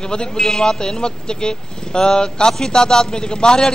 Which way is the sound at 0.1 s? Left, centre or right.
Left.